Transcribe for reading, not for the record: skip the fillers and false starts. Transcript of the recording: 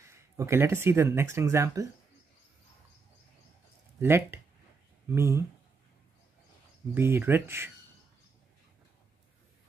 Okay, let us see the next example. Let me be rich.